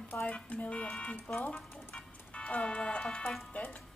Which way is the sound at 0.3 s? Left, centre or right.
Left.